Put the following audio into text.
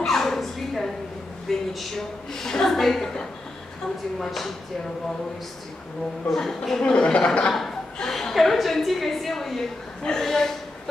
Сбитый, они говорят: да ничего. Стоит такая: будем мочить тебя лобовое стекло. Короче, он тихо сел и ехал. Это я.